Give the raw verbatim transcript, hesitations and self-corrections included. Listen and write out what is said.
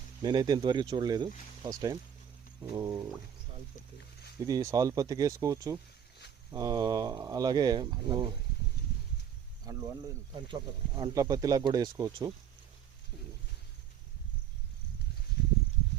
నేనైతే ఇంతవరకు చూడలేదు, ఫస్ట్ టైం. ఇది సాల్పత్తికి వేసుకోవచ్చు, అలాగే అంట్ల పత్తిలాగా కూడా వేసుకోవచ్చు.